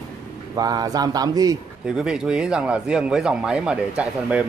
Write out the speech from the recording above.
và RAM 8 GB. Thì quý vị chú ý rằng là riêng với dòng máy mà để chạy phần mềm.